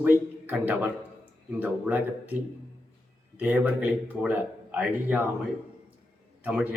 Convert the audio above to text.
சுவை கண்டவர் இந்த உலகத்தில் தேவர்களைப் போல அழியாமல் தமிழ்.